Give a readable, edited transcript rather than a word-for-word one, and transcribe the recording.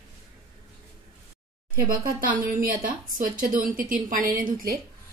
हे बघा, तांदूळ मी आता स्वच्छ 2 ते 3 पाण्याने धुतले.